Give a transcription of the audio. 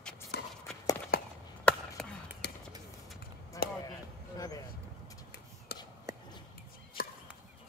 My bad. My bad.